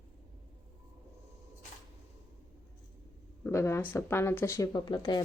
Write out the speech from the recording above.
बघा, असं पानाचा शेप आपला तयार.